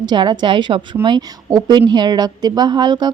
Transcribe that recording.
যারা চায় সবসময় ওপেন হেয়ার রাখতে বা হালকা।